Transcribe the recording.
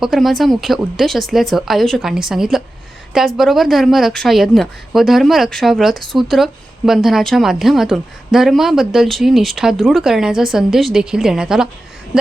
उपक्रमाचा मुख्य उद्देश असल्याचं आयोजकांनी सांगितलं. त्याचबरोबर धर्मरक्षा यज्ञ व धर्मरक्षा व्रत सूत्र बंधनाच्या माध्यमातून धर्माबद्दलची निष्ठा दृढ करण्याचा संदेश देखील देण्यात आला.